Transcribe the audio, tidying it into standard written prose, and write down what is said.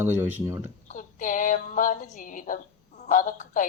ചോദിച്ചു ഇങ്ങോട്ട്. കുട്ടിയമ്മാന്റെ ജീവിതം അതൊക്കെ.